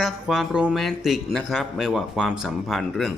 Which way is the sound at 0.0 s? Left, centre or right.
Centre.